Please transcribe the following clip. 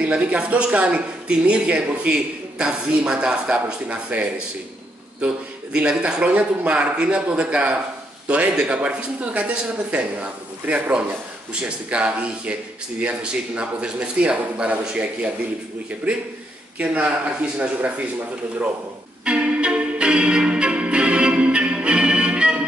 Δηλαδή και αυτός κάνει την ίδια εποχή τα βήματα αυτά προς την αφαίρεση. Δηλαδή τα χρόνια του Μάρκ είναι από το 11 που αρχίζει, με το 14 πεθαίνει ο άνθρωπος. 3 χρόνια ουσιαστικά είχε στη διάθεσή του να αποδεσμευτεί από την παραδοσιακή αντίληψη που είχε πριν και να αρχίσει να ζωγραφίζει με αυτόν τον τρόπο.